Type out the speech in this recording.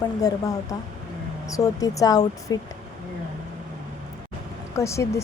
पण गरबा होता. सो तिचा आउटफिट कशी.